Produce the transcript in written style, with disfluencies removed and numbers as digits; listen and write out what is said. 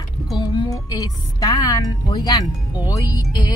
¿Cómo están? Oigan, hoy